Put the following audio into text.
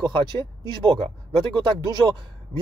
Kochacie niż Boga. Dlatego tak dużo.